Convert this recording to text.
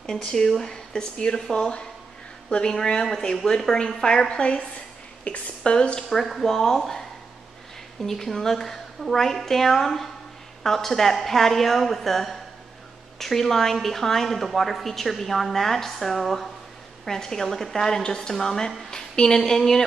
Into this beautiful living room with a wood-burning fireplace, exposed brick wall, and you can look right down out to that patio with the tree line behind and the water feature beyond that. So we're going to take a look at that in just a moment. Being an in-unit